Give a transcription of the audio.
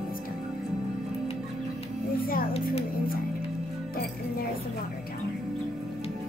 Is done. This is how it looks from the inside. And there's the water tower.